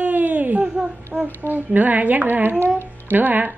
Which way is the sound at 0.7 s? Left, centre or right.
Centre.